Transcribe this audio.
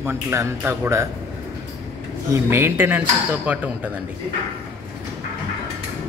అంతా కూడా ఈ మెయింటెనెన్స్తో పాటు ఉంటుందండి.